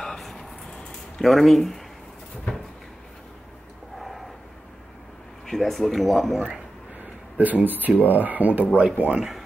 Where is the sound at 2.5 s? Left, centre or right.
Left.